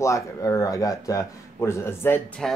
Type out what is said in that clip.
Black, or I got, what is it, a Z10.